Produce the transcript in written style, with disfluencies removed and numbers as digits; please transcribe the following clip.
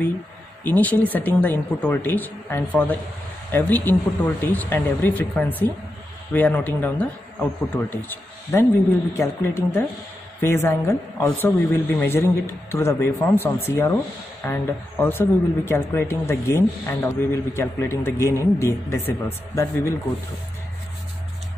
Be initially setting the input voltage, and for the every input voltage and every frequency we are noting down the output voltage. Then we will be calculating the phase angle. Also we will be measuring it through the waveforms on CRO, and also we will be calculating the gain, and we will be calculating the gain in decibels that we will go through.